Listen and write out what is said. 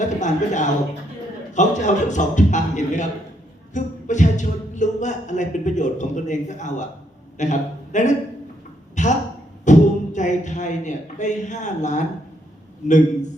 รัฐบาลก็จะเอา เขาจะเอาทั้งสองทางเห็นไหมครับ คือประชาชนรู้ว่าอะไรเป็นประโยชน์ของตนเองก็เอาอะนะครับ ดังนั้น พรรคภูมิใจไทยเนี่ยได้5 ล้าน 1